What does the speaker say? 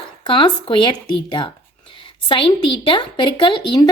Cos square theta. Sine theta பெருக்கல் இந்த.